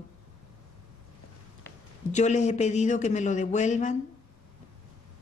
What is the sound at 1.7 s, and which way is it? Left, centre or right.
A man's voice, left.